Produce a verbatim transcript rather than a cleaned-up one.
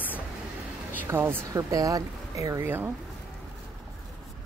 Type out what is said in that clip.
She calls her bag area.